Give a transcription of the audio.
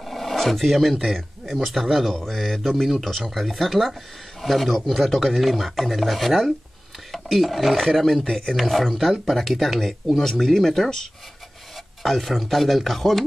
Sencillamente hemos tardado 2 minutos en realizarla, dando un retoque de lima en el lateral y ligeramente en el frontal para quitarle unos milímetros al frontal del cajón.